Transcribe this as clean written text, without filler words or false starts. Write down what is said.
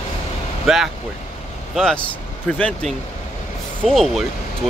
backward, thus preventing forward